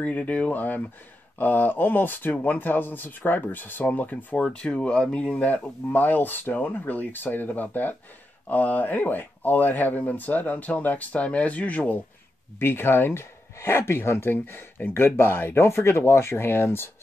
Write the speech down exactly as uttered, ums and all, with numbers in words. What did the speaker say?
To do. I'm uh, almost to one thousand subscribers, so I'm looking forward to uh, meeting that milestone. Really excited about that. Uh, anyway, all that having been said, until next time, as usual, be kind, happy hunting, and goodbye. Don't forget to wash your hands.